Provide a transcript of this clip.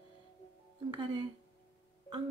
În care am